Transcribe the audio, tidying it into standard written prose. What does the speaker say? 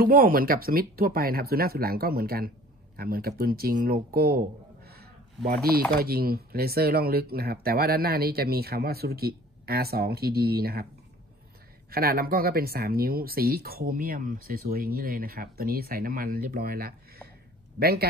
ลูกโม่เหมือนกับสมิธทั่วไปนะครับส่วนหน้าส่วนหลังก็เหมือนกัน เหมือนกับปืนจริงโลโก้ body ก็ยิงเลเซอร์ร่องลึกนะครับ แต่ว่าด้านหน้านี้จะมีคำว่าซูซูกิ R2 TD นะครับ ขนาดลำกล้องก็เป็น 3 นิ้วสีโครเมียมสวยๆอย่างนี้เลยนะครับ ตัวนี้ใส่น้ำมันเรียบร้อยแล้ว แบงก